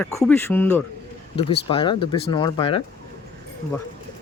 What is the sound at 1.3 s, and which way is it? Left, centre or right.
Speech, left.